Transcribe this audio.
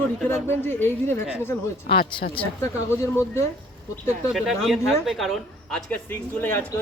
লিখে রাখবেন যে এই দিনে ভ্যাকসিনেশন হয়েছে। আচ্ছা আচ্ছা। একটা কাগজের মধ্যে প্রত্যেকটা নাম সেটা নিয়ে দিয়ে থাকবে, কারণ আজকে 6 জুলাই, আজকে।